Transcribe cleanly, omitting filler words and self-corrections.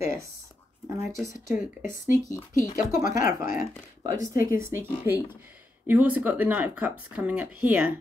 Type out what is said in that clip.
This. And I just took a sneaky peek. I've got my clarifier, but I've just taken a sneaky peek. You've also got the Knight of Cups coming up here.